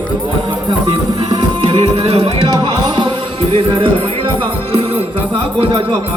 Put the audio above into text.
บอลกับทั้งสิ้น อย่าเรียนเด้อไม่เราเขาอย่าเรียนเด้อไม่เราเขาหนุ่มสาวสาวควรจะชอบ